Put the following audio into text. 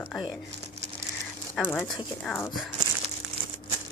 Again, I'm gonna take it out.